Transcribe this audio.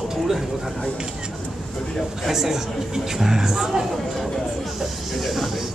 套咧係我太太嘅，係細啊。